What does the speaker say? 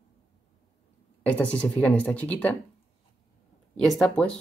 Esta, si se fijan, está chiquita. Y esta pues